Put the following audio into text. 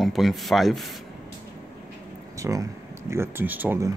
1.5. So you got to install them.